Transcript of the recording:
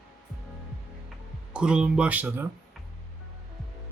Kurulum başladı.